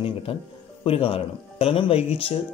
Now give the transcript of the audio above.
കിട്ടാൻ ഒരു കാരണം. ചലനം വൈകിച്ച്.